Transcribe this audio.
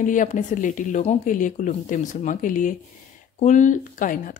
लिए, अपने से रिलेटेड लोगों के लिए, कुल उम्मत मुसलमान के लिए, कुल कायनात।